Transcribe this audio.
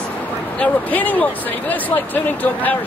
Now, repenting won't save you. That's like turning to a power.